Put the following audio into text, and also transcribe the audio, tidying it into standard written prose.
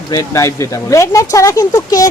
Bread knife যেটা বলে। Bread knife ছাড়া কিন্তু কেক।